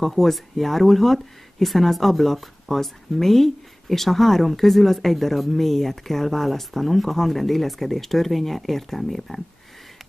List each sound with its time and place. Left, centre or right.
0.0 s speech: centre